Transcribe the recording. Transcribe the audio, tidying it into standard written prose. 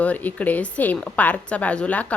तर इकडे सेम पार्थच्या बाजूला.